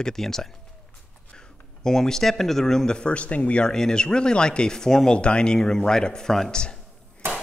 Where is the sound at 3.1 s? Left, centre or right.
Left.